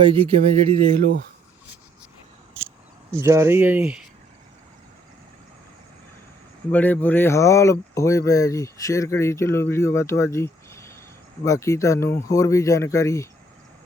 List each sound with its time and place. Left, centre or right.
0.0 s speech: right
3.1 s speech: centre
6.7 s speech: centre